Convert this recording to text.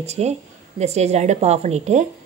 இந்த ஸ்டேஜில் அடுப்பு ஆஃப் பண்ணிவிட்டு.